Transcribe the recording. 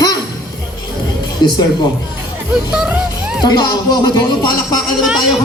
Deserve mo. Kailangan po ako doon. Palakpakan naman tayo.